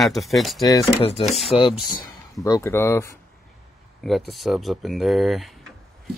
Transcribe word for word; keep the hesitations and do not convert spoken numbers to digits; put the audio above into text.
I have to fix this because the subs broke it off. I got the subs up in there.